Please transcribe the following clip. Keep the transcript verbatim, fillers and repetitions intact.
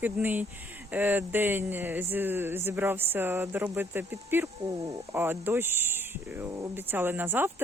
Вихідний е, день зі- зібрався доробити підпірку, а дощ обіцяли на завтра.